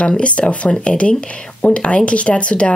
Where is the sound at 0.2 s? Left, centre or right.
Left.